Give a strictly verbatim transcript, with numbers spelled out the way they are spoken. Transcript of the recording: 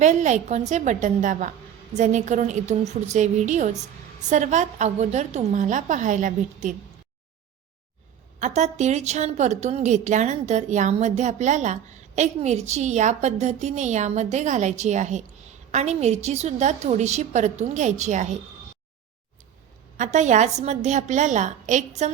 Bell आयकॉनचे button दाबा, जेणेकरून इथून पुढचे व्हिडिओज सर्वात अगोदर तुम्हाला पाहायला भेटतील. आता तीळ छान परतून घेतल्यानंतर यामध्ये आपल्याला एक मिरची या पद्धतीने यामध्ये घालायची आहे आणि मिरचीसुद्धा थोडीशी परतून घ्यायची आहे. आता याचमध्ये आपल्याला एक चमचा.